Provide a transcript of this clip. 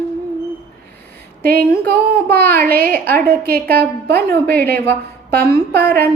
ತೆಂಗು ಬಾಳೆ ಅಡಕೆ ಕಬ್ಬನು ಬೆಳೆವ ಪಂಪರ.